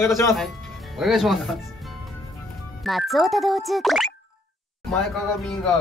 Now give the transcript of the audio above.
いいたします。お願いします。松尾田道中記。前かがみが。